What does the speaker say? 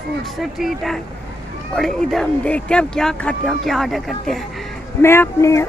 Food street है और इधर हम देखते हैं अब क्या खाते हैं और क्या ऑर्डर करते हैं। मैं अपने।